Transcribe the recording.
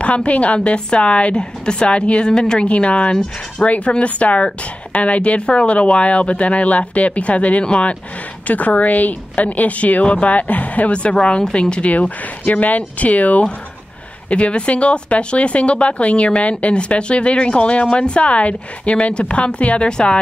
Pumping on this side, the side he hasn't been drinking on, right from the start. And I did for a little while, but then I left it because I didn't want to create an issue, but it was the wrong thing to do. You're meant to, if you have a single, especially a single buckling, you're meant, and especially if they drink only on one side, you're meant to pump the other side.